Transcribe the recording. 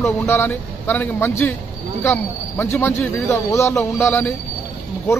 ఉండాలని, తనకి మంచి ఇంకా మంచి మంచి వివిధ హోదాల్లో ఉండాలని కోరు.